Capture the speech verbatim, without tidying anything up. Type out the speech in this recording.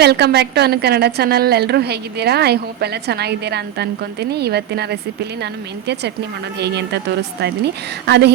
Welcome back to Anu Kannada channel. ಎಲ್ಲರೂ ಹೇಗಿದ್ದೀರಾ? I hope ಎಲ್ಲ ಚೆನ್ನಾಗಿದ್ದೀರಾ ಅಂತ ಅನ್ಕೊತೀನಿ. ಇವತ್ತಿನ ರೆಸಿಪಿಲಿ ನಾನು ಮೆಂತ್ಯ ಚಟ್ನಿ ಮಾಡೋದು ಹೇಗೆ ಅಂತ ತೋರಿಸ್ತಾ ಇದ್ದೀನಿ. ಅದು.